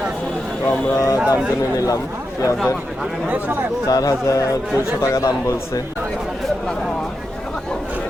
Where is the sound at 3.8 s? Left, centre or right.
Left.